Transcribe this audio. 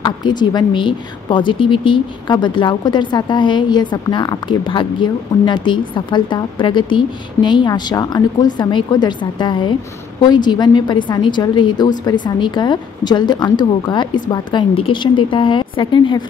आपके जीवन में पॉजिटिविटी का बदलाव को दर्शाता है। यह सपना आपके भाग्य, उन्नति, सफलता, प्रगति, नई आशा, अनुकूल समय को दर्शाता है। कोई जीवन में परेशानी चल रही तो उस परेशानी का जल्द अंत होगा, इस बात का इंडिकेशन देता है। सेकंड है।